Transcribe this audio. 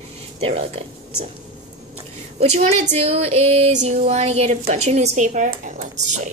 They're really good. So what you want to do is you want to get a bunch of newspaper, and let's show you.